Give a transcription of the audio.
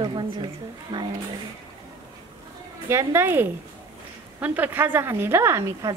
पनि रहेछ, माया गरे। ज्ञान दाइ मन पर खाजा खाने ल, हामी खाजा।